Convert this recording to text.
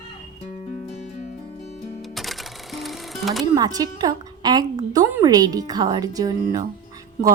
আমাদের মাছের টক একদম রেডি খাওয়ার জন্য।